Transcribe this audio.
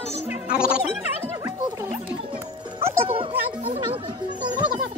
আৰু বেলেগ কালেকশ্যন।